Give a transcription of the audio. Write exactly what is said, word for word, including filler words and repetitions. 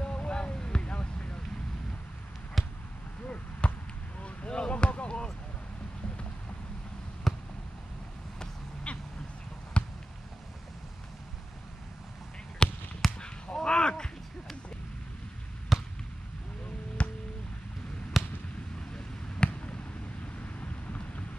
That was straight out. Go, go, go, go. Fuck!